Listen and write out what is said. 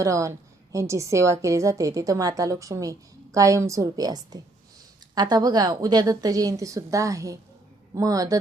यांची सेवा केली जाते, तिथं माता लक्ष्मी कायमस्वरूपी असते. आता बघा, उद्या दत्त जयंतीसुद्धा आहे. मग.